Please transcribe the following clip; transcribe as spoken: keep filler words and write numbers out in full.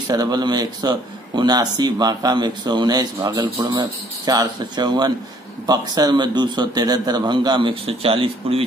अरवल में एक सौ उनासी, बांका में एक सौ उन्नीस, भागलपुर में चार सौ चौवन, बक्सर में दो सौ तेरह, दरभंगा में एक सौ चालीस, पूर्वी।